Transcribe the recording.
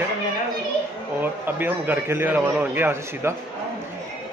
और अभी हम घर के लिए रवाना होंगे यहाँ से सीधा।